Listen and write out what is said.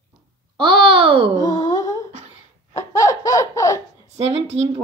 Oh! 17.